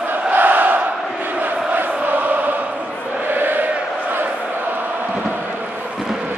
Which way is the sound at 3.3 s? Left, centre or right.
Right.